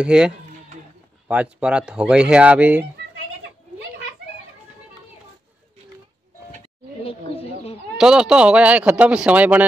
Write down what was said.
देखिए 5 परत हो गई है अभी। तो दोस्तों हो गया है ख़त्म, सेवई बने।